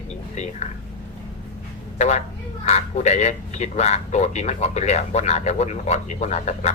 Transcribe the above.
45 แต่ว่าหากผู้ใดคิดว่าตัวที่มันออกไปแล้วบ่น่าจะวนมาออกอีก บ่น่าจะสลับ